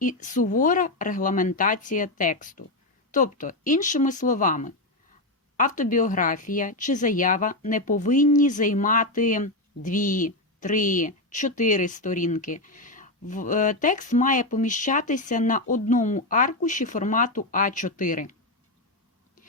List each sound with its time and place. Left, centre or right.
0.0 s a woman's voice: centre